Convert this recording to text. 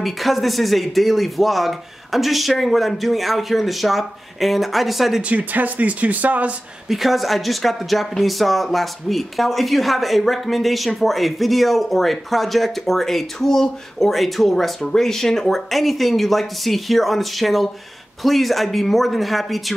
Because this is a daily vlog, I'm just sharing what I'm doing out here in the shop, and I decided to test these two saws because I just got the Japanese saw last week. Now, if you have a recommendation for a video or a project or a tool or a tool restoration or anything you'd like to see here on this channel, please, I'd be more than happy to